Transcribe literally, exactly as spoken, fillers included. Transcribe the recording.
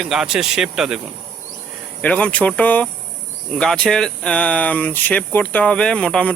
গাছের শেপটা দেখুন, এরকম ছোট গাছের শেপ করতে হবে মোটামুটি।